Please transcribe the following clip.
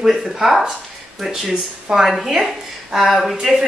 Width apart, which is fine here. We definitely